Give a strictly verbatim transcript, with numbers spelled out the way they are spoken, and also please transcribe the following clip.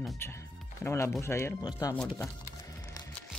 Noche. Que no me la puse ayer, pues estaba muerta.